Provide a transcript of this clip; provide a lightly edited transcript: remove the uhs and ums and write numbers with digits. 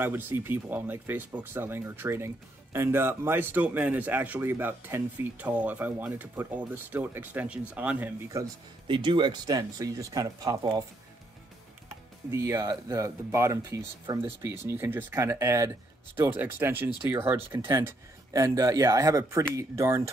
I would see people on like Facebook selling or trading. And my Stiltman is actually about 10 feet tall if I wanted to put all the stilt extensions on him, because they do extend. So you just kind of pop off the bottom piece from this piece, and you can just kind of add stilt extensions to your heart's content. And yeah, I have a pretty darn